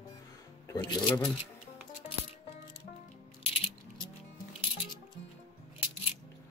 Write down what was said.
2011.